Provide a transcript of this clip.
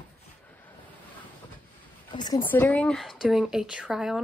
I was considering doing a try on